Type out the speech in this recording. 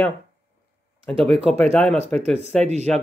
E dopo il Coppa Italia mi aspetto il 16